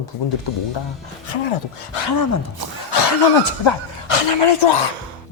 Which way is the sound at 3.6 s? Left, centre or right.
Left.